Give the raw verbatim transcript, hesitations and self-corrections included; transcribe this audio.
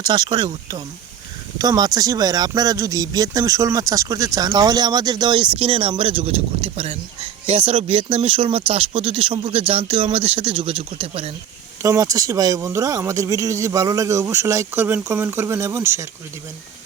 চাষ করাই উত্তম। তো মাছ চাষি ভাইরা, আপনারা যদি ভিয়েতনামি শোল মাছ চাষ করতে চান, তাহলে আমাদের দেওয়া স্ক্রিনে নাম্বারে যোগাযোগ করতে পারেন। এছাড়াও ভিয়েতনামি শোল মাছ চাষ পদ্ধতি সম্পর্কে জানতেও আমাদের সাথে যোগাযোগ করতে পারেন। তো মাছ চাষি ভাই বন্ধুরা, আমাদের ভিডিও যদি ভালো লাগে অবশ্যই লাইক করবেন, কমেন্ট করবেন এবং শেয়ার করে দিবেন।